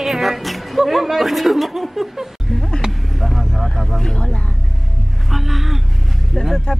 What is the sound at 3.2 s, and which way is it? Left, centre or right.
Vehicle, centre.